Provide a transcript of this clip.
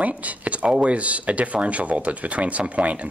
It's always a differential voltage between some point and